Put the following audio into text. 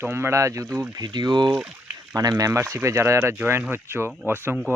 তোমরা যদি ভিডিও মানে মেম্বারশিপে যারা যারা জয়েন হচ্ছ, অসংখ্য।